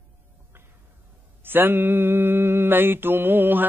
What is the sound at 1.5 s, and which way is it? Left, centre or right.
Mantra, right.